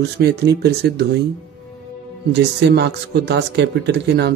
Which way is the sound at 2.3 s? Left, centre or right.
Right.